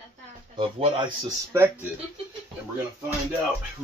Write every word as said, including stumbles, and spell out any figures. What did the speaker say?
of what I suspected, and we're gonna find out.